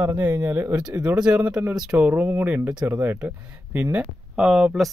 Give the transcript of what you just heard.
പറഞ്ഞു കഴിഞ്ഞാൽ ഒരു ഇതോട് ചേർന്നിട്ട് തന്നെ ഒരു സ്റ്റോർ റൂമും കൂടി ഉണ്ട് ചെറുതായിട്ട്. പിന്നെ പ്ലസ്.